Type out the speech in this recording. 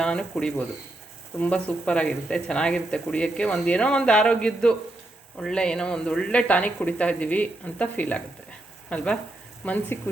ಕುಡಿಬೋದು. ತುಂಬ ಸೂಪರಾಗಿರುತ್ತೆ, ಚೆನ್ನಾಗಿರುತ್ತೆ ಕುಡಿಯೋಕ್ಕೆ. ಒಂದು ಏನೋ ಒಂದು ಆರೋಗ್ಯದ್ದು ಒಳ್ಳೆ ಏನೋ ಒಂದು ಒಳ್ಳೆ ಟಾನಿಕ್ ಕುಡಿತಾ ಇದ್ದೀವಿ ಅಂತ ಫೀಲ್ ಆಗುತ್ತೆ ಅಲ್ವಾ? ಮನ್ಸಿಗೆ.